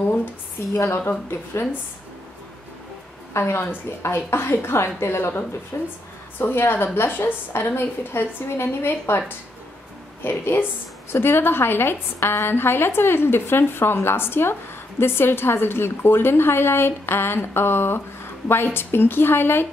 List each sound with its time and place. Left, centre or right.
0.6 s a woman's voice: left
3.3 s a woman's voice: left
5.7 s speech: left
6.7 s a woman's voice: left
10.2 s a woman's voice: left